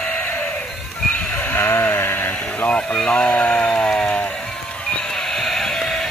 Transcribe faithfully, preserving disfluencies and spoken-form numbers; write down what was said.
เออลอกลอก